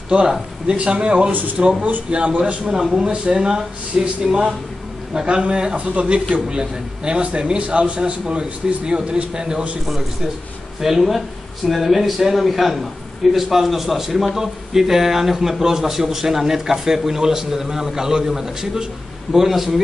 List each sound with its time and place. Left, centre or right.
0.7 s a man's voice: right
1.8 s speech: right
2.0 s a man's voice: right
10.8 s a man's voice: centre